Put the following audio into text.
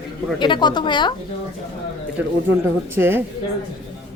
এটা কত ভাইয়া? এটার ওজনটা হচ্ছে।